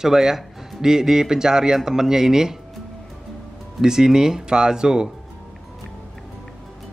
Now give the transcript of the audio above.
Coba ya, di pencaharian temennya ini. Di sini Fazo.